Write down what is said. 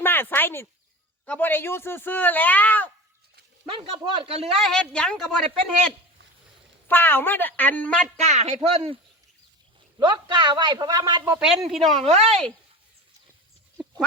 มาไสนี่ ก็บ่ได้อยู่ซื่อๆแล้ว มันก็โพดก็เหลือเฮ็ดหยังก็บ่ได้เป็นเฮ็ด ฟ้าวมาอันมัดก้าให้เพิ่น ลกก้าไว้เพราะว่ามัดบ่เป็นพี่น้องเอ้ย